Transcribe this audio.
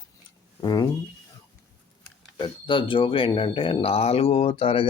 పెద్ద జోక్ ఏంటంటే 4వ తరగతి.